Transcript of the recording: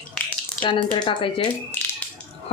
त्यानंतर टाकायचे.